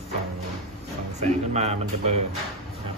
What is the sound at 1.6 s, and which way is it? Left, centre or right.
Speech, centre.